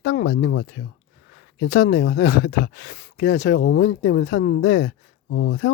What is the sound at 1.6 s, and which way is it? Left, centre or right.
Speech, left.